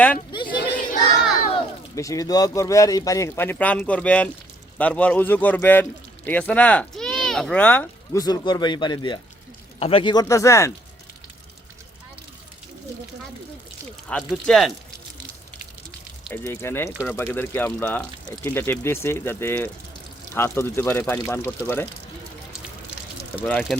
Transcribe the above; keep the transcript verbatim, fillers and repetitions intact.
বেশি বেশি দোয়া করবেন, এই পানি পানি প্রাণ করবেন, তারপর উজু করবেন, ঠিক আছে না? আপনারা গোসল করবেন এই পানি দিয়া। আপনারা কি করতেছেন? হাত ধুচ্ছেন। এই যে এখানে কোনো পাখিদেরকে আমরা এই তিনটা টেপ দিয়েছি যাতে হাতও ধুতে পারে, পানি পান করতে পারে। তারপর এখানে।